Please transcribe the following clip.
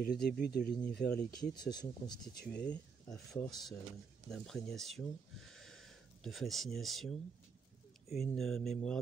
Le début de l'univers liquide se sont constitués, à force d'imprégnation, de fascination, une mémoire.